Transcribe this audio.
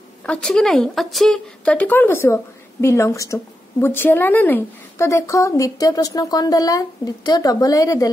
ଅଛି କି ନାହିଁ? ଅଛି। ତ ଏଠି କଣ ବସିବ? Belongs to. ବୁଝିହେଲା ନା ନାହିଁ? ତ ଦେଖ, ଦ୍ୱିତୀୟ ପ୍ରଶ୍ନ କଣ ଦେଲା? ଦ୍ୱିତୀୟ ଡବଲ ଆଇରେ ଦେଲା।